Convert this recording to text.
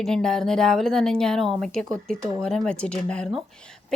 ഉണ്ടായിരുന്നു. രാവിലെ തന്നെ ഞാൻ ഓമയ്ക്ക കൊത്തി തോരൻ വെച്ചിട്ടുണ്ടായിരുന്നു.